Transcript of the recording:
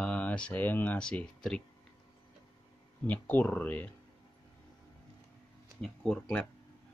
Saya ngasih trik nyekur ya, nyekur klep.